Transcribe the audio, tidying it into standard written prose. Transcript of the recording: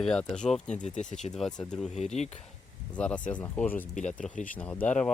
9 жовтня 2022 рік. Зараз я знаходжусь біля трьохрічного дерева.